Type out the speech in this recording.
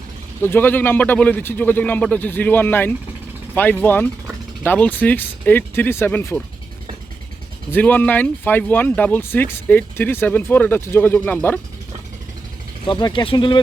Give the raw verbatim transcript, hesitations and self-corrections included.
তো যোগাযোগ নাম্বারটা বলে দিচ্ছি। যোগাযোগ নাম্বারটা হচ্ছে zero one nine five one double six eight three seven four, zero one nine five one double six eight three seven four, এটা হচ্ছে যোগাযোগ নাম্বার। তো আপনার cash on delivery.